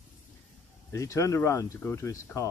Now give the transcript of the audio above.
As he turned around to go to his car.